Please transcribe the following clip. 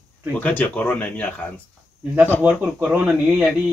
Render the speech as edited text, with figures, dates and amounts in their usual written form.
Wakati ya corona niyakhanza. Sasa khubole khuri corona niyo yali.